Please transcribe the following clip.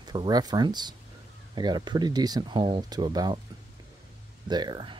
For reference, I got a pretty decent hole to about there.